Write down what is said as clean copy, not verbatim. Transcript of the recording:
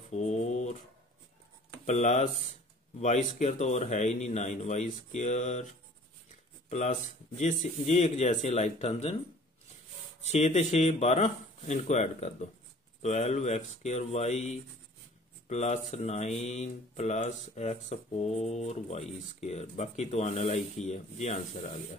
4 plus y square तो और है ही नहीं, 9y square plus ये एक जैसे लाइक टर्म्स हैं, 6 ते 6 12, इनको ऐड कर दो, 12x square y plus 9 plus x 4 y square, बाकी तो अनलाइक ही है। ये आंसर आ गया।